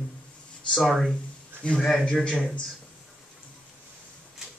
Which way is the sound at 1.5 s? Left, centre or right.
Right.